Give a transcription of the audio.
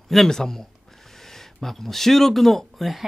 南さんも、まあこの収録のね、